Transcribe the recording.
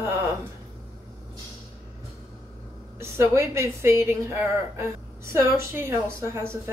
So we've been feeding her. So she also has a